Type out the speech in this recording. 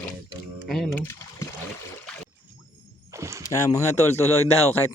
Ayan oh. Ah, mga tol, tuloy daw kahit.